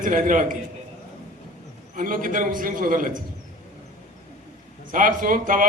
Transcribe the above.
హైదరాబాద్కి. అందులోకి ఇద్దరు ముస్లిం సోదరులు వచ్చారు. సాబ్ సోబ్ తవా.